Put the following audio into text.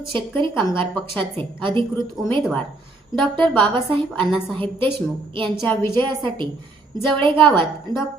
शेतकरी कामगार पक्षाचे अधिकृत उमेदवार डॉक्टर बाबासाहेब अण्णासाहेब देशमुख यांच्या विजयासाठी जवळे गावात डॉ.